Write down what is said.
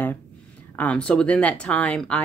So within that time, I